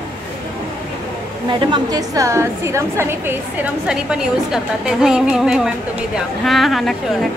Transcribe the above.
Madam, आमचे serums आणि face serums आणि पण यूज करतात, त्याचाही फीडबॅक मॅम तुम्ही द्या. हां, नक्की.